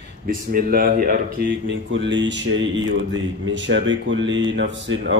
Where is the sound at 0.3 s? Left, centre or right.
Right.